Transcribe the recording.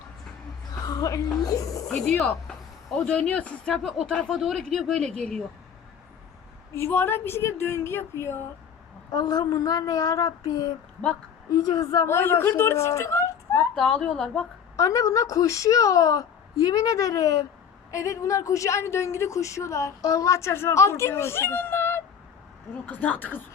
Gidiyor. O dönüyor, siz tabii o tarafa doğru gidiyor, böyle geliyor. Yuvarlak bir şekilde döngü yapıyor. Allah'ım bunlar ne ya Rabbim. Bak. İyice hızlanmaya Ay, yukarı doğru başladı. çıktı. Bak dağılıyorlar bak. Anne bunlar koşuyor. Yemin ederim. Evet, bunlar koşuyor. Aynı döngüde koşuyorlar. Allah çarpsın korkmaya At gibi bir şey başladım. Durun kız, ne yaptı kız?